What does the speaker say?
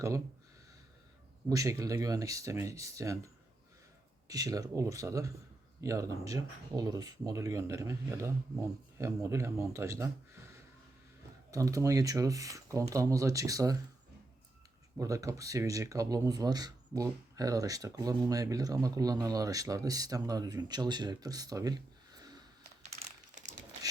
Bakalım. Bu şekilde güvenlik sistemi isteyen kişiler olursa da yardımcı oluruz. Modül gönderimi ya da hem modül hem montajda. Tanıtıma geçiyoruz. Kontağımız açıksa burada kapı switch'i kablomuz var. Bu her araçta kullanılmayabilir ama kullanılan araçlarda sistem daha düzgün çalışacaktır. Stabil.